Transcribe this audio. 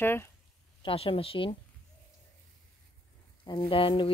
Thrasher machine, and then